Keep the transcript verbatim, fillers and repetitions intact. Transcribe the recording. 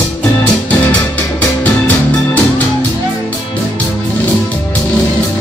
(no speech)